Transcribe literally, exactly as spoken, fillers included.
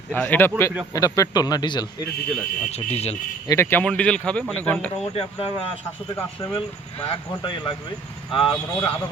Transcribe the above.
আর এটা পে- এটা পেট্রোল না ডিজেল? এটা ডিজেল আছে। আচ্ছা, ডিজেল। এটা কেমন ডিজেল খাবে মানে ঘন্টা? এটা মোটামুটি আপনার সাতশো থেকে আটশো এম এল এক ঘন্টায় লাগবে, আর মোটামুটি আধা।